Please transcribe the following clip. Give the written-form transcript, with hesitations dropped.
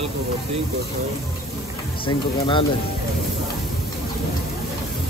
Como 5 son. 5 canales.